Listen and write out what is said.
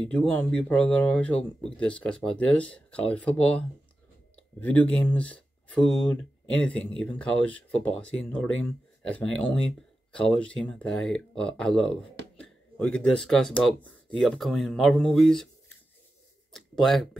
You do want to be part of that show, we can discuss about this, college football, video games, food, anything, even college football. See, Notre Dame, that's my only college team that I love. We could discuss about the upcoming Marvel movies, Black